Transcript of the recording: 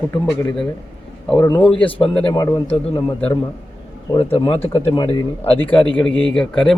ಕುಟುಂಬಗಳಿದ್ದಾವೆ. ಅವರ ನೋವಿಗೆ ಸ್ಪಂದನೆ ಮಾಡುವಂಥದ್ದು ನಮ್ಮ ಧರ್ಮ. ಅವರ ಹತ್ರ ಮಾತುಕತೆ ಮಾಡಿದ್ದೀನಿ. ಅಧಿಕಾರಿಗಳಿಗೆ ಈಗ ಕರೆ.